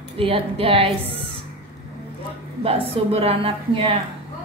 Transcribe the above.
Lihat guys, bakso beranaknya.